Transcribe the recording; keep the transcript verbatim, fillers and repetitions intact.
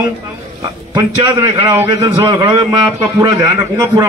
हूँ, पंचायत में खड़ा होकर, जनसभा में खड़ा होकर मैं आपका पूरा ध्यान रखूंगा, पूरा।